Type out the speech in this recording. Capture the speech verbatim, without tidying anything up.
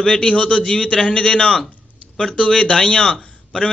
बेटी हो तो जीवित रहने देना। परंतु वे धाइयाँ।